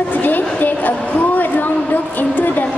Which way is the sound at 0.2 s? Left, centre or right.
Left.